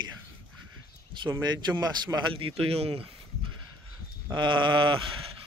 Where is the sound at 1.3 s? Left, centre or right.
Right.